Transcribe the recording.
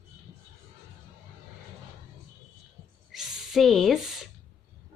Says.